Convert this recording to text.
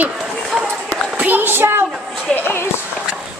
Peace out. It is.